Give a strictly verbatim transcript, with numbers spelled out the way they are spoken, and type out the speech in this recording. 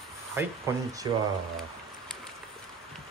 はい、こんにちは。